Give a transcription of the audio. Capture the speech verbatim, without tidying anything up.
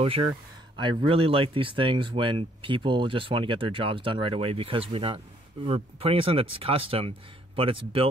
I really like these things when people just want to get their jobs done right away, because we're not we're putting something that's custom, but it's built.